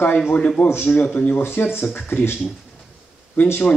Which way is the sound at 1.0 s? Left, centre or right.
Left.